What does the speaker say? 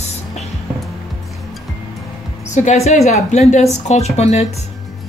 So guys, here is our blended scotch bonnet.